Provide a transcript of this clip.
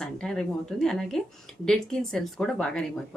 Sun tan remove అవుతుంది. అలాగే dead skin cells కూడా బాగా రిమూవ్ అయిపోతుంది.